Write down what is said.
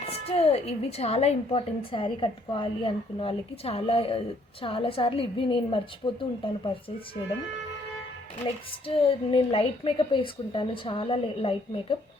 Next ఇవి చాలా important, sari కట్టుకోవాలి అనుకున్న వాళ్ళకి. చాలా చాలాసార్లు ఇవి నేను మర్చిపోతూ ఉంటాను పర్చేస్ చేయడం. నెక్స్ట్ నేను లైట్ మేకప్ వేసుకుంటాను, చాలా లైట్ మేకప్.